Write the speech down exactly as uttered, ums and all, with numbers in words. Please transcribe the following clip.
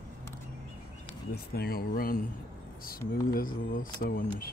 This thing will run smooth as a little sewing machine.